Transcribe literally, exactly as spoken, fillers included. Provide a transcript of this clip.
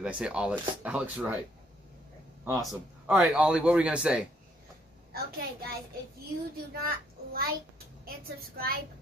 Did I say Alex? Alex Wright. Awesome. All right, Ollie, what were you going to say? Okay, guys, if you do not like and subscribe,